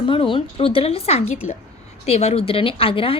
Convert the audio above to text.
म्हणून रुद्राला सांगितलं. तेव्हा रुद्रने आग्रहाने.